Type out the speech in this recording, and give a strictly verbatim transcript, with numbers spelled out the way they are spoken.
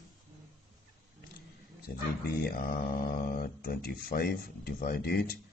So it will be uh, twenty-five divided.